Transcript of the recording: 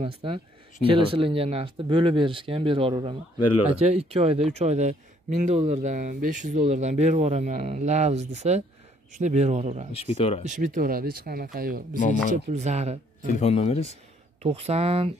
Qilmasdan kelishilgan narxda bo'lib berishga ham berib yuboraman. Berilaveradi. Aka, 2 oyda, 3 oyda 1000 dollardan, 500 dollardan berib yuboraman, lavz desa, shunday berib yuboraveramiz. Ish bitaveradi. Ish bitaveradi, hech qanaqa yo'q. Bizga Muammo yo'q. pul zarur. Telefon nomeringiz? 90.